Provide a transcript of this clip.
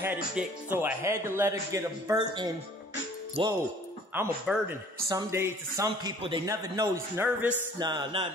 Had a dick, so I had to let her get a Burton. Whoa, I'm a burden. Some days to some people, they never know he's nervous. Nah, not